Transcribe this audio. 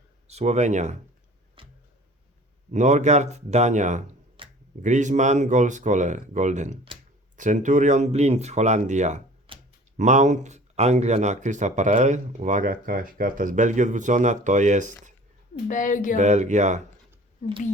Słowenia. Norgard, Dania. Griezmann, Goalscorer, Golden. Centurion Blind, Holandia. Mount, Anglia na Crystal Parallel. Uwaga, jakaś karta z Belgii odwrócona. To jest Belgia. Belgia.